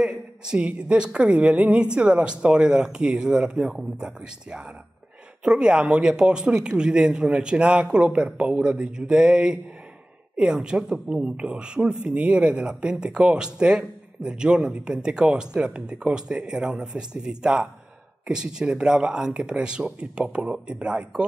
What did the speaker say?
Si descrive l'inizio della storia della Chiesa, della prima comunità cristiana. Troviamo gli apostoli chiusi dentro nel cenacolo per paura dei giudei e a un certo punto, sul finire della Pentecoste, del giorno di Pentecoste, la Pentecoste era una festività che si celebrava anche presso il popolo ebraico.